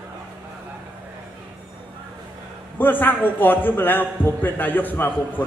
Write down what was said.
เมื่อสร้างองค์กรขึ้นมาแล้ว ผมเป็นนายกสมาคมคน